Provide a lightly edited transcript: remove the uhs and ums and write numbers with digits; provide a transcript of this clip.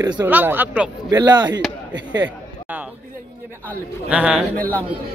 Lamb ak topp. Billaahi. Waaw. Boo gisee ñu ñeme àll bi, ñeme làmb.